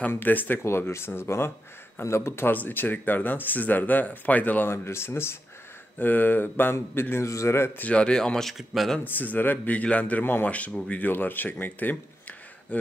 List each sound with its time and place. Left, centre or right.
0.1 s a man's voice: left
2.5 s speech: left
4.6 s a man's voice: left
7.8 s speech: centre
9.0 s speech: left